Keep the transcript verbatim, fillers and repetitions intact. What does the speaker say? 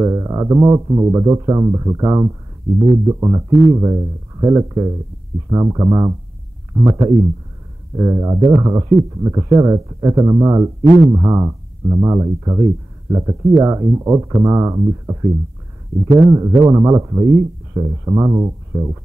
האדמות מעובדות שם בחלקם עיבוד עונתי וחלק ישנם כמה מטעים. הדרך הראשית מקשרת את הנמל עם הנמל העיקרי לטקיה עם עוד כמה מסעפים. אם כן, זהו הנמל הצבאי ששמענו.